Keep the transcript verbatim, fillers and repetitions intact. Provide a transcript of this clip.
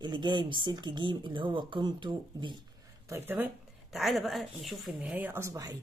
اللي جاي من السلك جيم اللي هو قيمته B. طيب تمام، تعالى بقى نشوف في النهاية أصبح إيه.